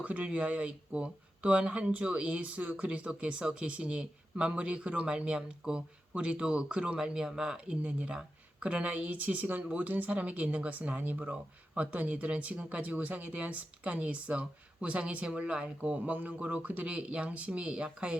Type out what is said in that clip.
그를 위하여 있고 또한 한 주 예수 그리스도께서 계시니 만물이 그로 말미암고 우리도 그로 말미암아 있느니라. 그러나 이 지식은 모든 사람에게 있는 것은 아니므로 어떤 이들은 지금까지 우상에 대한 습관이 있어 우상의 제물로 알고 먹는 고로 그들의 양심이 약하여.